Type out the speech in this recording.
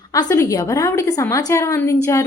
అసలు ఎవరావిడికి సమాచారం అందించారు?